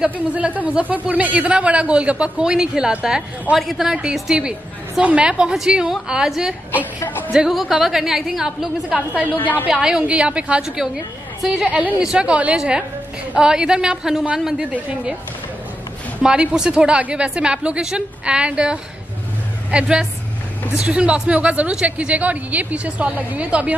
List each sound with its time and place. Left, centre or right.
0.0 s a woman's voice: centre
8.8 s speech: centre
9.4 s a woman's voice: left
9.7 s speech: centre
16.2 s speech: centre